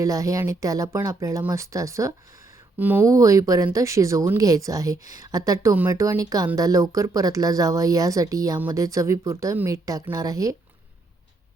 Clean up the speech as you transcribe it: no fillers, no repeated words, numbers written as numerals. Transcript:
आहे आणि त्याला पण आपल्याला मस्त असं मऊ होईपर्यंत शिजवून घ्यायचं आहे. आता टोमॅटो आणि कांदा लवकर परतला जावा यासाठी यामध्ये चवीपुरतं मीठ टाकणार आहे.